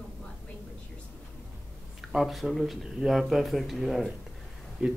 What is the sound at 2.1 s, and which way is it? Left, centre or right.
Speech, centre.